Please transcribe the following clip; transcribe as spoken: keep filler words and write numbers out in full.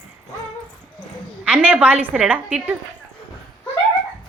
అన్నయ్య పాలు ఇస్తలేడా? తిట్టు.